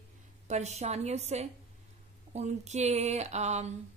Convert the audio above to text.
परेशानियों से, उनके।